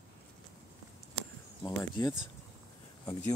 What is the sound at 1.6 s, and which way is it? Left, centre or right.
Speech, centre.